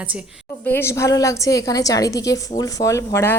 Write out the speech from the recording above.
আছে। তো বেশ ভালো লাগছে, এখানে চারিদিকে ফুল ফল ভরা।